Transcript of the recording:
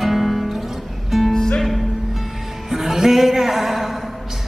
And I laid out.